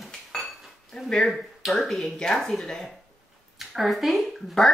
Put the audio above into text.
I'm very burpy and gassy today. Earthy?